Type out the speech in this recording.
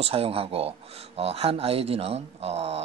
사용하고 한 아이디는